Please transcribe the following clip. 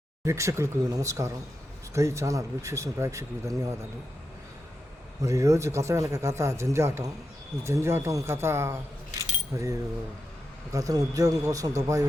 ప్రేక్షకులకు నమస్కారం. Sky channel వీక్షిస్తున్న ప్రేక్షకులకు ధన్యవాదాలు. మరి ఈరోజు కథ వెనక కథ జంజాటం. ఈ జంజాటం కథ మరి ఒక అతను ఉద్యోగం కోసం దుబాయ్.